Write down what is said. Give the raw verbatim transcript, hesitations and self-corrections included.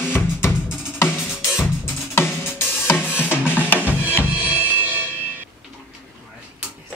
(no speech)